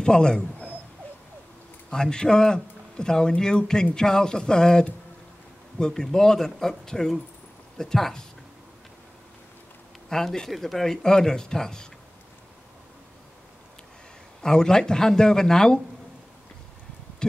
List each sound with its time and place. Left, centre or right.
0.0 s speech: centre
1.9 s speech: centre
10.0 s speech: centre
14.4 s speech: centre